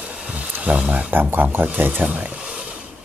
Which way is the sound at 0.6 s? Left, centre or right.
Right.